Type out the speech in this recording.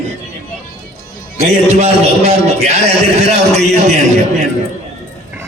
ಕೈ ಎತ್ತಬಾರ್ದು. ಯಾರು ಹೆದರ್ತೀರ ಅವ್ರ ಕೈ ಎತ್ತಿ ಅಂತ.